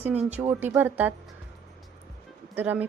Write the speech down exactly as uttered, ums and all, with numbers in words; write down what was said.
सुवासिनींची ओटी भरतात. तर आम्ही.